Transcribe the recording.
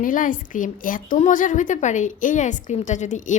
Vanilla ice cream এত মজার হইতে পারে, এই আইসক্রিমটা যদি।